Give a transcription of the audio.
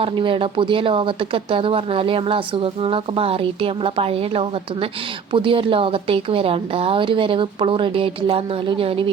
പറഞ്ഞു വേണം. പുതിയ ലോകത്തേക്ക് എത്തുക എന്ന് പറഞ്ഞാൽ നമ്മളെ അസുഖങ്ങളൊക്കെ മാറിയിട്ട് നമ്മളെ പഴയ ലോകത്തുനിന്ന് പുതിയൊരു ലോകത്തേക്ക് വരാനുണ്ട്. ആ ഒരു വരവ് ഇപ്പോഴും റെഡി ആയിട്ടില്ല. എന്നാലും ഞാൻ.